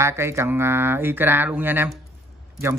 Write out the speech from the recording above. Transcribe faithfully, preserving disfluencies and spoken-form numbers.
Ba cây cần Ikada luôn nha anh em. Dòng.